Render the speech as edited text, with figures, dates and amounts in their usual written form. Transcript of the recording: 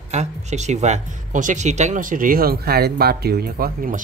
Sexy vàng. Con sexy trắng nó sẽ rẻ hơn 2 đến 3 triệu nha các bác, nhưng mà.